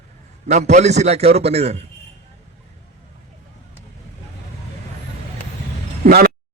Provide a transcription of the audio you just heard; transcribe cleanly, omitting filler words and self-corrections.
ನಮ್ಮ ಪೊಲೀಸ್ ಇಲಾಖೆಯವರು ಬಂದಿದ್ದಾರೆ. ನಾನು.